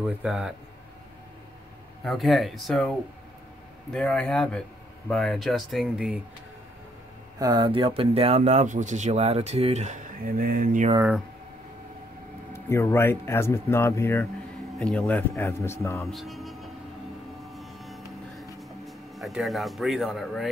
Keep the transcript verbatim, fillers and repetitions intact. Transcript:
With that. Okay, so there I have it. By adjusting the uh, the up and down knobs, which is your latitude, and then your your right azimuth knob here, and your left azimuth knobs. I dare not breathe on it, right?